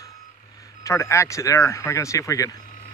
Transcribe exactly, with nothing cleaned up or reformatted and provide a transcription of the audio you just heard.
Try to axe it there. We're gonna see if we can.